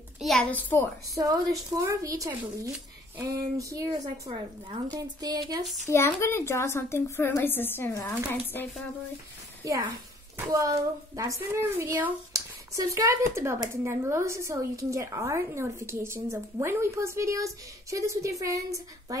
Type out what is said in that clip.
Yeah, there's four. So there's four of each, I believe. And here is like for Valentine's Day, I guess. Yeah, I'm going to draw something for my sister on Valentine's Day, probably. Yeah. Well, that's been our video. Subscribe, hit the bell button down below so you can get our notifications of when we post videos. Share this with your friends. Like.